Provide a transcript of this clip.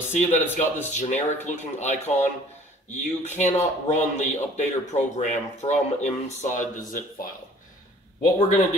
See that it's got this generic looking icon. You cannot run the updater program from inside the zip file. What we're going to